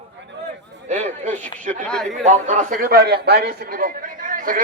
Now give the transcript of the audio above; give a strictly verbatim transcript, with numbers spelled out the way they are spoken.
ए ए, शिक्षक बाप जरा सगळे बाहेर या, बाहेर या सगळे बाप. सगळे.